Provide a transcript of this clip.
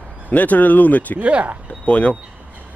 Natural lunatic. Yeah. Понял.